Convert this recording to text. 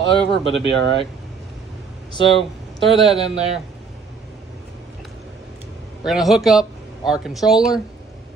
Over, but it'll be all right. So throw that in there. We're gonna hook up our controller.